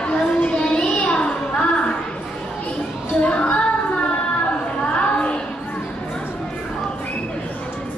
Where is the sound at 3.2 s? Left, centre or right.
Left.